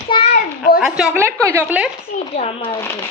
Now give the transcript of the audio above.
আর chocolate কই? Chocolate? আমার।